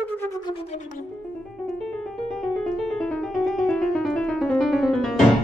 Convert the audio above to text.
(no speech)